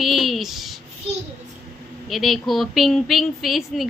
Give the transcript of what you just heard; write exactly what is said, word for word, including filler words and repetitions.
Fish. ये देखो, pink pink fish.